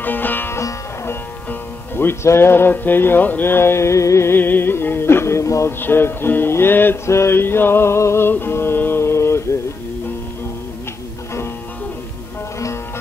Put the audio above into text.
Uy teyare teyare, mal çewtîye teyare.